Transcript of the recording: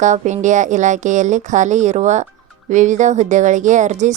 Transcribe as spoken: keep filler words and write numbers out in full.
Of India ಇಲಾಖೆಯಲ್ಲಿ ಖಾಲಿ ಇರುವ ವಿವಿಧ ಹುದ್ದೆಗಳಿಗೆ ಅರ್ಜಿ.